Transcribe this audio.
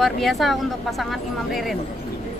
Luar biasa untuk pasangan Imam Ririn.